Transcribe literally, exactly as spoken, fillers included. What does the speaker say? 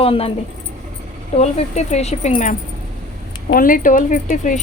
బాగుందండి. Twelve fifty free shipping ma'am, only twelve fifty free.